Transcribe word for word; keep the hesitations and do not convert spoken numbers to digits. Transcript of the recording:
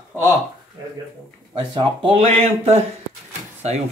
Ó, vai ser uma polenta. Saiu um